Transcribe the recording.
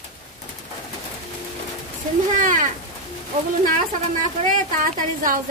সিনহা, ওগুলো নাড়াচাড়া না করে তাড়াতাড়ি যাও।